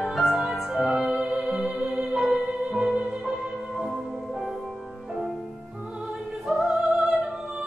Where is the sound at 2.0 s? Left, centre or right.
Centre.